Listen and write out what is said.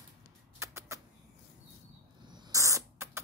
(no speech)